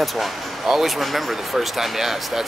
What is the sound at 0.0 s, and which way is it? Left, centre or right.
Speech, centre.